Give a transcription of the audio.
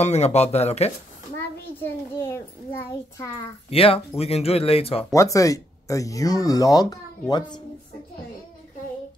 Something about that, okay? Maybe we can do it later. Yeah, we can do it later. What's a U log? What?